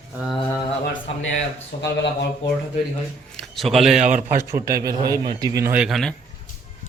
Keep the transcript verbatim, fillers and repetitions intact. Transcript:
আহ, আবার সামনে সকালবেলা পর- পরোটা তৈরি হয়। সকালে আবার ফাস্ট ফুড টাইপের হয়, মানে টিফিন হয় এখানে।